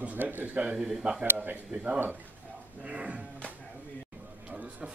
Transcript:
Skal jeg merke det riktig, Ja, det skal.